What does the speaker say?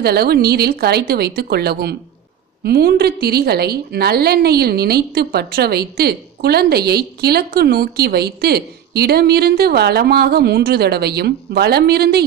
சிறிதளவு நீரில் கரைத்து வைத்துக் கொள்ளவும். 3 திரிகளை நல்லெண்ணெயில் நினைத்து பற்ற வைத்து குழந்தையை கிழக்கு நோக்கி வைத்து இடமிருந்து வலமாக 3 தடவையும் வலமிருந்து.